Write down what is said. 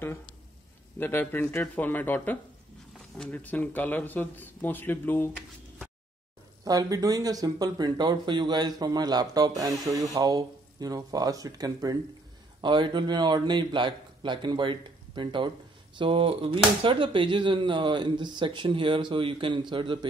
That I printed for my daughter, and it's in color, so it's mostly blue. So I'll be doing a simple printout for you guys from my laptop and show you how fast it can print. It will be an ordinary black and white printout. So we insert the pages in this section here, so you can insert the page.